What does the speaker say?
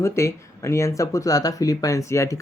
होते आणि यांचा पुतळा आता फिलिपाईन्स या ठिकाणी.